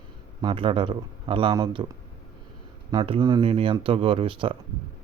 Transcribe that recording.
మాట్లాడారు. అలా అనొద్దు. నటులను నేను ఎంతో గౌరవిస్తా.